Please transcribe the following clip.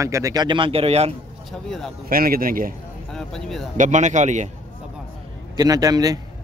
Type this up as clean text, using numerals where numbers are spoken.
करते क्या डिमांड करो यार? 26,000। फाइनल कितने की है? 25,000। गब्बा ने खा ली है। कितना टाइम दे?